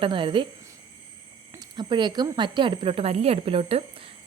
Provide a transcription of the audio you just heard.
കരുതി. അപ്പോഴേക്കും മറ്റേ അടുപ്പിലോട്ട്, വലിയ അടുപ്പിലോട്ട്.